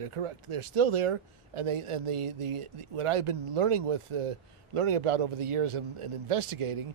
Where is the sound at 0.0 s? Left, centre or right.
Right.